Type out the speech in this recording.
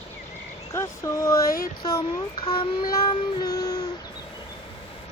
ก็สวยสมคำล่ำลือ